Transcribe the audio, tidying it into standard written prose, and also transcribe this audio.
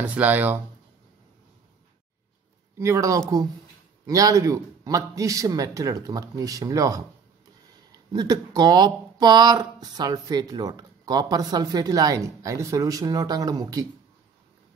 മനസ്സിലായോ? ഇനി ഇവിടെ നോക്കൂ, ഞാനൊരു മഗ്നീഷ്യം മെറ്റൽ എടുത്തു, മഗ്നീഷ്യം ലോഹം. എന്നിട്ട് കോപ്പർ സൾഫേറ്റിലോട്ട്, കോപ്പർ സൾഫേറ്റ് ലായനി, അതിന്റെ സൊല്യൂഷനിലോട്ട് അങ്ങോട്ട് മുക്കി.